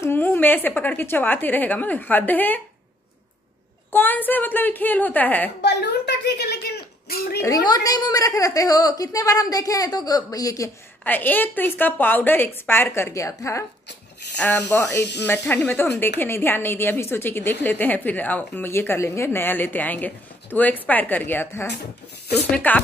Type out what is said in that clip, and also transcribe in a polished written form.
मुंह में ऐसे पकड़ के चबाते रहेगा, मतलब हद है। कौन सा मतलब खेल होता है? बलून तो ठीक है, लेकिन रिमोट नहीं मुंह में रखे रहते हो। कितने बार हम देखे हैं तो ये किया। एक तो इसका पाउडर एक्सपायर कर गया था, ठंड में तो हम देखे नहीं, ध्यान नहीं दिया, अभी सोचे कि देख लेते हैं फिर ये कर लेंगे, नया लेते आएंगे, तो वो एक्सपायर कर गया था। तो उसमें काफी।